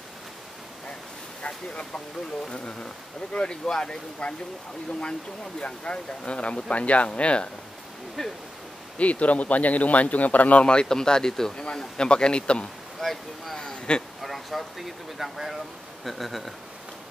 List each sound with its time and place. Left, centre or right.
2.5 s speech: left
4.2 s speech: left
8.2 s speech: centre
8.9 s speech: left
10.6 s speech: left
11.5 s speech: left
13.0 s speech: centre
13.9 s speech: left
14.2 s a sound: centre
15.1 s speech: centre
16.0 s speech: centre